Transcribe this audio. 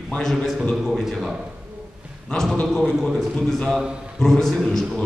Майже весь податковий тягар. Наш податковий кодекс буде за прогресивною шкалою.